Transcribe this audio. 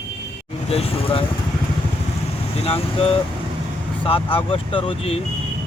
जय शिवराय. दिनांक 7 ऑगस्ट रोजी.